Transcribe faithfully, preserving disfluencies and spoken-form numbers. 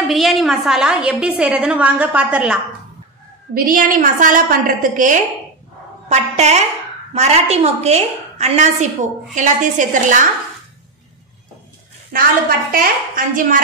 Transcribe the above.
பிரியாணி மசாலா எப்படி செய்கிறதுன்னு வாங்க பார்த்துடலாம். பிரியாணி மசாலா பண்ணுறதுக்கு பட்டை, மராட்டி மொக்கு, அன்னாசி பூ எல்லாத்தையும் சேர்த்துடலாம். நாலு பட்டை, அஞ்சு மரா.